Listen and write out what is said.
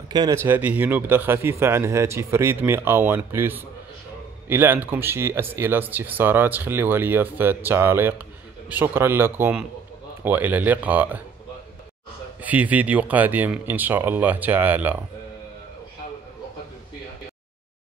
كانت هذه نبذة خفيفة عن هاتف ريدمي A1 Plus. إلى عندكم شي أسئلة استفسارات خليوها لي في التعاليق. شكرا لكم وإلى اللقاء في فيديو قادم إن شاء الله تعالى.